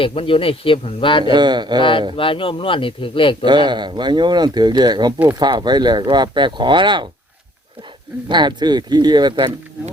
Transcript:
ขมันอยู่ในคลิปเห็นว่า เออเออ ว่าโยมนวลนี่ถือเลขตัว เอ นั้น อว่าโยมนั่นถือแยกของผู้ฟ้าไปเลยก็ว่าแปลขอแล้วมาซื้อที่ว่าท่าน